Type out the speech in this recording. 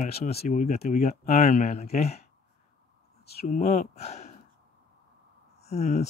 All right, so let's see what we got there. We got Iron Man, okay? Let's zoom up. And let's